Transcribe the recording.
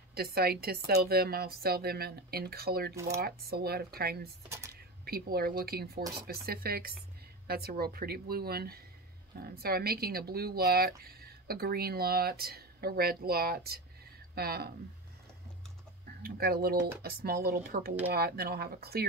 Decide to sell them, I'll sell them in colored lots. A lot of times people are looking for specifics. That's a real pretty blue one. So I'm making a blue lot, a green lot, a red lot. I've got a small little purple lot, and then I'll have a clear.